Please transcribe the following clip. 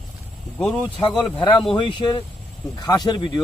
গরু, ছাগল, ভেড়া, মহিষের ঘাসের ভিডিও।